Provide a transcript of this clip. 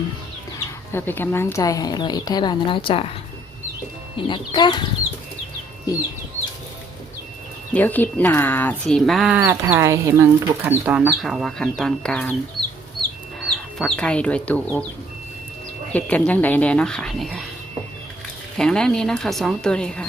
เพื่อเป็นกำลังใจให้ร้อยเอ็ดไทบ้านเราจ้ะ นี่นะคะ นี่ เดี๋ยวคลิปหน้าสิมาถ่ายให้เบิ่งทุกขั้นตอนนะคะ ว่าขั้นตอนการฟักไข่ด้วยตู้อบเฮ็ดกันจั่งใดแด่เนาะค่ะ นี่ค่ะ แข็งแรงดีนะคะ สองตัวนี้ค่ะ